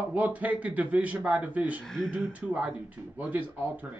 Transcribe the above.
We'll take it division by division. You do two, I do two. We'll just alternate.